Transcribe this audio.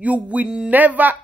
You will never.